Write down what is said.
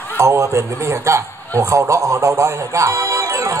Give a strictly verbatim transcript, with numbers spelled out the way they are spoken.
เอามาเป็นนี่แฮก้าหัวเข้าเดาะหัวเดาด้อยแฮก้า